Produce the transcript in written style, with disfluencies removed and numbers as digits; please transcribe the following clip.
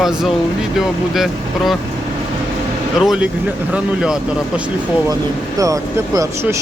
Показував, відео буде про ролик гранулятора пошліфований. Так, тепер що?